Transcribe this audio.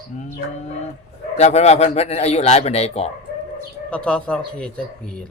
แต่เพิ่นว่าเพิ่นอายุหลายปานใดก่อ พ.ศ. 24 จักปี